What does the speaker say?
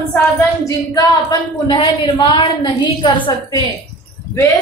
संसाधन जिनका अपन पुनः निर्माण नहीं कर सकते वे।